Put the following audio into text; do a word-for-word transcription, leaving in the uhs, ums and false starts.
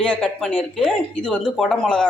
Cut பண்ணியிருக்கு. இது வந்து கொடை மிளகா.